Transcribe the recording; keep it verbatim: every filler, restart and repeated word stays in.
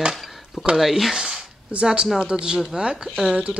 Po kolei. Zacznę od odżywek. Tutaj